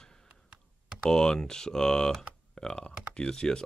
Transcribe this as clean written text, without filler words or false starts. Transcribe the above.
Und ja, dieses hier ist